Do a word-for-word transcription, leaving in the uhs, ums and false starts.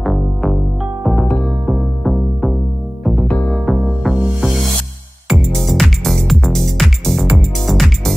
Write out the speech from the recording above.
(no speech)